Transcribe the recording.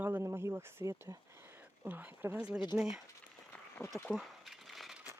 На могилах з Світою. Ой, привезли від неї отаку.